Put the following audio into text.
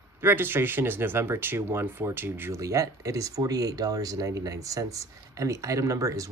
The registration is November 2142 Juliet. It is $48.99, and the item number is